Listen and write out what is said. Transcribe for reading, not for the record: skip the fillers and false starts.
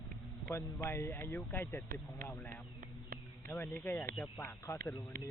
คนวัยอายุใกล้70ของเราแล้ว และวันนี้ก็อยากจะฝากข้อสรุปวันนี้